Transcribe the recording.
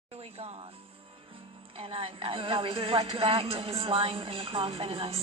Really gone. And I reflect back to his lying in the coffin, and I